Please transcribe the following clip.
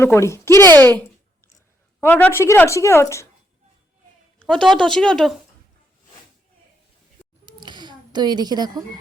করি। কি রে, ওঠ ওঠ, শিগগির ওঠ, শিগগির ওঠ, ও তো শিগগির ওঠো। তো এইদিকে দেখো।